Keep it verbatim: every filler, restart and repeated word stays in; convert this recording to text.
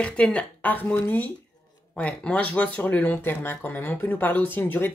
Certaine harmonie. Ouais, moi je vois sur le long terme hein, quand même. On peut nous parler aussi d'une durée de